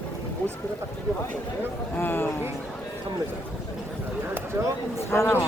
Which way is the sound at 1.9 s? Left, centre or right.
Left.